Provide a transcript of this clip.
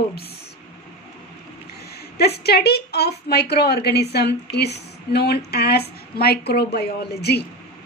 The study of microorganism is known as microbiology.